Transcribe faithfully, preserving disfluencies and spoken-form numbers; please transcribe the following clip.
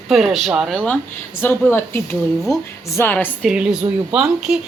Пережарила, зробила підливу. Зараз стерилізую банки.